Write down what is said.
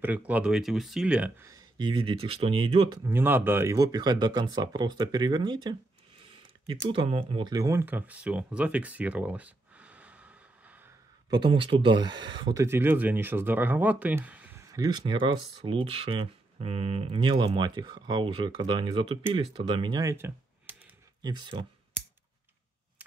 Прикладываете усилия и видите, что не идет, не надо его пихать до конца. Просто переверните. И тут оно вот легонько все зафиксировалось. Потому что да, вот эти лезвия, они сейчас дороговаты. Лишний раз лучше не ломать их, а уже когда они затупились, тогда меняете. И все.